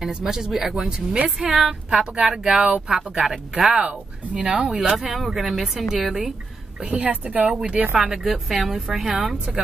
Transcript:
And as much as we are going to miss him, Papa gotta go, Papa gotta go. You know, we love him. We're gonna miss him dearly, but he has to go. We did find a good family for him to go.